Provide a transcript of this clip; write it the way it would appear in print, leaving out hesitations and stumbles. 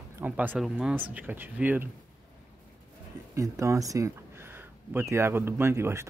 É um pássaro manso de cativeiro. Então assim, botei água do banho que gosta.